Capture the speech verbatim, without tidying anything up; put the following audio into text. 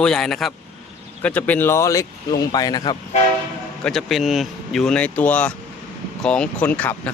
ใหญ่นะครับ ก็จะเป็นล้อเล็กลงไปนะครับ ก็จะเป็นอยู่ในตัว ของคนขับนะ